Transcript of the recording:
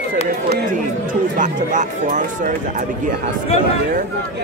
Serving 14, two back-to-back forehand serves that Abigail has scored there.